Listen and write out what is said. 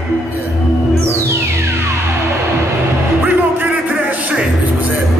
We gonna get into that shit.